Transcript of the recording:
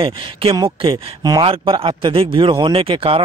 के मुख्य मार्ग पर अत्यधिक भीड़ होने के कारण।